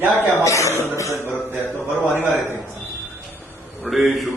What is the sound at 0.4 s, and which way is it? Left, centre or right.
Music, left.